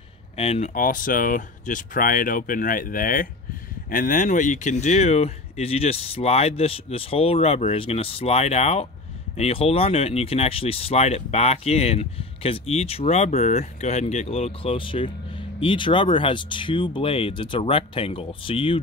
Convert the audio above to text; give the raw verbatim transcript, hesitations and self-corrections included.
And also just pry it open right there. And then what you can do is you just slide this, this whole rubber is gonna slide out, and you hold on to it and you can actually slide it back in, 'cause each rubber, go ahead and get a little closer, each rubber has two blades. It's a rectangle. So you